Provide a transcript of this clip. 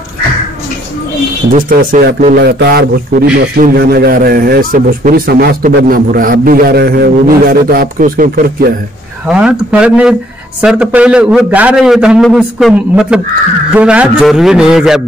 जिस तरह से आप लोग लगातार भोजपुरी में अश्लील गाना गा रहे हैं, इससे भोजपुरी समाज तो बदनाम हो रहा है। आप भी गा रहे हैं, वो भी गा रहे हैं, तो आपके उसके में फर्क क्या है? हाँ, तो फर्क नहीं सर, तो पहले वो गा रही है तो हम लोग उसको मतलब जरूरी नहीं है कि आप।